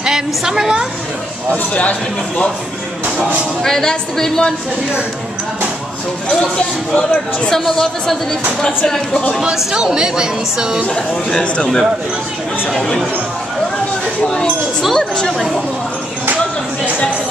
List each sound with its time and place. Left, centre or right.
0.0 s a woman's voice: centre
1.5 s a man's voice: left
3.6 s speech: centre
6.5 s speech: centre
9.7 s a woman's voice: centre
11.0 s speech: centre
14.2 s speech: centre
14.8 s speech: centre